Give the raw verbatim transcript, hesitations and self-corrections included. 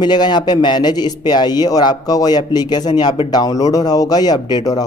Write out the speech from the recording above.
मिलेगा यहाँ पे मैनेज, इस पे आइए और आपका कोई एप्लीकेशन यहाँ पे डाउनलोड हो रहा होगा या अपडेट हो रहा होगा।